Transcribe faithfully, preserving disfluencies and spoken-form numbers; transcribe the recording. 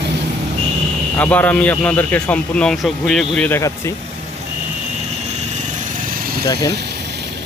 আবার আমি আপনাদেরকে সম্পূর্ণ অংশ ঘুরিয়ে ঘুরিয়ে দেখাচ্ছি, দেখেন।